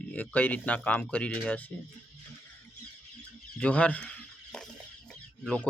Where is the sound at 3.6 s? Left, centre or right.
Left.